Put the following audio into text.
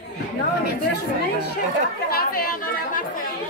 Não, não deixo nem chegar. Tá vendo, né, Marcelo?